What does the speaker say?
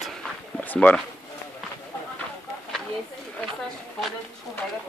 Vamos embora. E essas folhas escorregam.